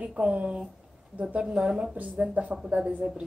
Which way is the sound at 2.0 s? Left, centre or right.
Right.